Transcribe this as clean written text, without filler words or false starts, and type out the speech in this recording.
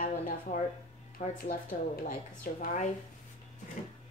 Have enough hearts left to like survive.